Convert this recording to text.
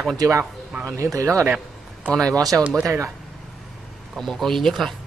Còn chưa bao, màn hình hiển thị rất là đẹp. Con này vỏ sau mình mới thay rồi, còn một con duy nhất thôi.